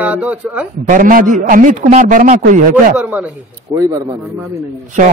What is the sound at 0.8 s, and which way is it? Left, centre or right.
A man's voice, right.